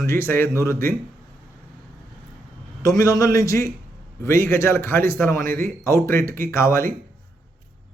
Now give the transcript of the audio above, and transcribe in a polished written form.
నుంచి సయ్యద్ నూరుద్దీన్. 900 నుంచి 1000 గజాల ఖాళీ స్థలం అనేది అవుట్ రేట్కి కావాలి.